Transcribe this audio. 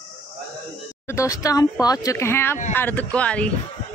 तो दोस्तों हम पहुंच चुके हैं अब अर्धकुंवारी।